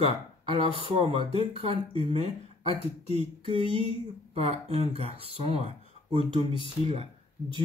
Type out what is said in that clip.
À la forme d'un crâne humain a été cueilli par un garçon au domicile du.